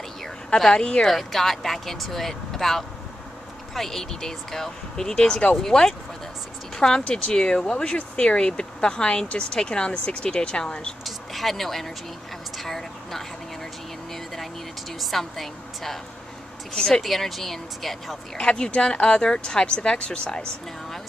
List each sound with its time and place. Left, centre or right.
0.6 s speech: centre
1.0 s speech: centre
11.1 s a sound: centre
12.5 s vehicle: centre
14.1 s a sound: centre
15.0 s a woman's voice: centre
18.4 s speech: left